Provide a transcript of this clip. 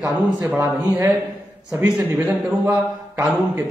कानून से बड़ा नहीं है। सभी से निवेदन करूंगा, कानून के।